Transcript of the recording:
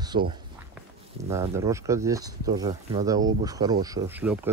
Да, дорожка здесь тоже. Надо обувь хорошую, шлепка.